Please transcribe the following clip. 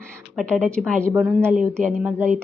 बटाट्याची भाजी बनवून झाली होती आणि माझा इथे.